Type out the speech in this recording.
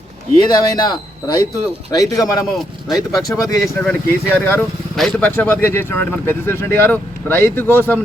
ఏదేమైనా రైతుగా మనము రైతు పక్షపాతిగా చేసినటువంటి కేసీఆర్ గారు, రైతు పక్షపాతిగా చేసినటువంటి మన పెద్ద సురేష్ రెడ్డి గారు, రైతు కోసం.